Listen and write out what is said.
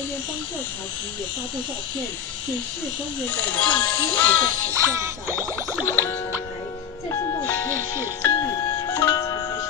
联邦调查局也发布照片，显示官员们正积极在海上打捞幸存残骸，再送到实验室清理，将残骸。